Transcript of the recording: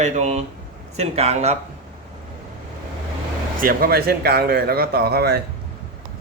ตรงเส้นกลางนะครับ เสียบเข้าไปเส้นกลางเลย แล้วก็ต่อเข้าไป